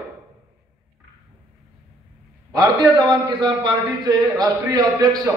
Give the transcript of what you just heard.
भारतीय जवान किसान पार्टीचे राष्ट्रीय अध्यक्ष.